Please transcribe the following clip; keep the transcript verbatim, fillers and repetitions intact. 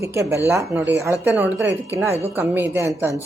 ಇದಕ್ಕೆ ಬೆಲ್ಲ ನೋಡಿ, ಅಳತೆ ನೋಡಿದ್ರೆ ಇದಕ್ಕಿಂತ ಇದು ಕಮ್ಮಿ ಇದೆ ಅಂತ ಅನ್ಸುತ್ತೆ.